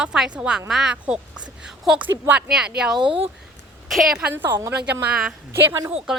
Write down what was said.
ไฟสว่างมาก6 60 วัตต์เนี่ย เดี๋ยว K 1,200กำลังจะมา K 1,600กำลัง